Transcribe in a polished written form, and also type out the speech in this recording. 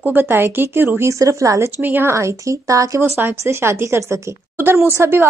को बताएगी कि रूही सिर्फ लालच में यहाँ आई थी ताकि वो साहिब से शादी कर सके। उधर मूसा भी।